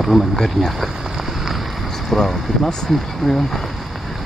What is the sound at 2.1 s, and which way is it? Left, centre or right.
Speech, centre.